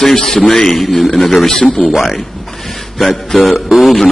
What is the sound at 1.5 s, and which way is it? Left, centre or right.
Speech, left.